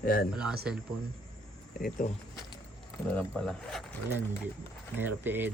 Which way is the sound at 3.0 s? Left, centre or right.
Centre.